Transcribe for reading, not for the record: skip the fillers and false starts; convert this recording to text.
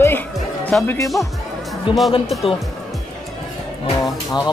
Eh, sabi ko iba, gumaganto to. Oo,.